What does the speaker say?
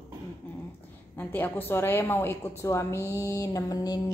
Nanti aku sore mau ikut suami nemenin.